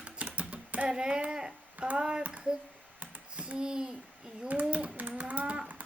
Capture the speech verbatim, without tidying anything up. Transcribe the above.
Реакцію на.